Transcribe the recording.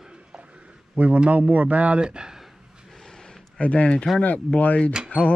We will know more about it. Hey, Danny, turn that blade.